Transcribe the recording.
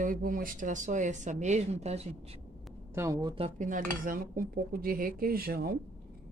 Eu vou mostrar só essa mesmo, tá, gente? Então, vou tá finalizando com um pouco de requeijão.